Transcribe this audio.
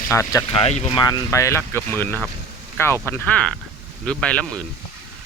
อาจจะขายอยู่ประมาณใบละเกือบหมื่นนะครับ 9,500 หรือใบละหมื่น